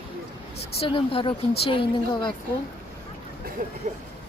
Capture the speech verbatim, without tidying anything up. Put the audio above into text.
숙소는 바로 근처에 있는 것 같고.